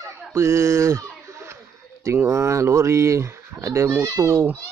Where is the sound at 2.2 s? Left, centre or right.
Right.